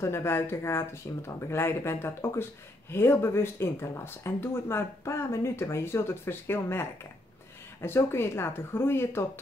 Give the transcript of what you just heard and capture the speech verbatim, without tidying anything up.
Naar buiten gaat, als je iemand aan het begeleiden bent, dat ook eens heel bewust in te lassen. En doe het maar een paar minuten, maar je zult het verschil merken. En zo kun je het laten groeien tot